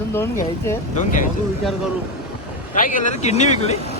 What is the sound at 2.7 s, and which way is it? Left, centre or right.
Speech, left.